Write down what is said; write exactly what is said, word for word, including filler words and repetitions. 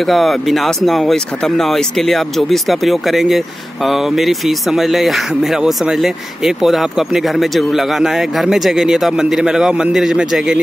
का विनाश ना हो, इस ख़त्म ना हो, इसके लिए आप जो भी इसका प्रयोग करेंगे, आ, मेरी फीस समझ लें या मेरा वो समझ लें, एक पौधा आपको अपने घर में ज़रूर लगाना है। घर में जगह नहीं है तो आप मंदिर में लगाओ, मंदिर में जगह नहीं।